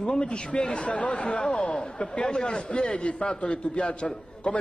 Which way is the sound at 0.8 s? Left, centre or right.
Left.